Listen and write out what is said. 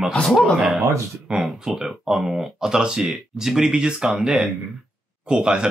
あ、そうなの？マジで？うん、そうだよ。新しいジブリ美術館で公開され